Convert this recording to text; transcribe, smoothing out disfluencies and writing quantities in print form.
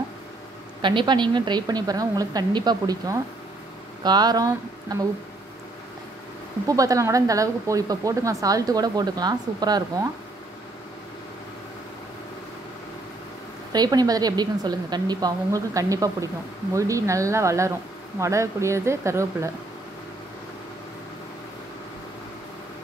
கண்டிப்பாக நீங்களும் ட்ரை பண்ணி பாருங்கள், உங்களுக்கு கண்டிப்பாக பிடிக்கும். காரம் நம்ம உப்பு பத்தலாம் கூட இந்த அளவுக்கு இப்போ போட்டுக்கலாம், சால்ட்டு கூட போட்டுக்கலாம், சூப்பராக இருக்கும். ட்ரை பண்ணி பார்த்துட்டு எப்படி இருக்குன்னு சொல்லுங்கள். கண்டிப்பாக உங்களுக்கு கண்டிப்பாக பிடிக்கும். முடி நல்லா வளரும். வளரக்கூடியது கருவேப்பிலை.